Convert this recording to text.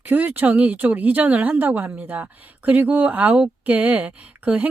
교육청이 이쪽으로 이전을 한다고 합니다. 그리고 9개 그